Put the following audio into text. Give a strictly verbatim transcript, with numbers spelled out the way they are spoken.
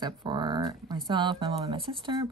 Except for myself, my mom, and my sister.